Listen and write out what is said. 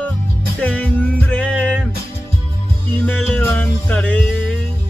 Tendré y me levantaré.